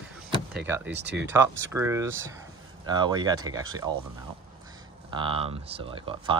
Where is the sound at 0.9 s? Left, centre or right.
Right.